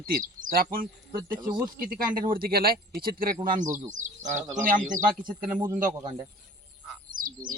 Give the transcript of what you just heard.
तर आपण प्रत्यक्ष ऊस किती कांड्यांवरती गेलाय हे शेतकऱ्याकडून अनुभव घेऊ. तुम्ही आमच्या बाकी शेतकऱ्यांना मोजून दाखवा कांड्या.